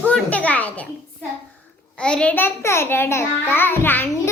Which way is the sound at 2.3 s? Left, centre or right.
Left.